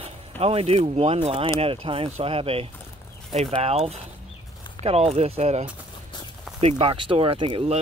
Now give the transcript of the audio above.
I only do one line at a time, so I have a valve. Got all this at a big box store. I think at